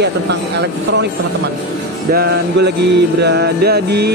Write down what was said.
Tentang elektronik teman-teman. Dan gue lagi berada di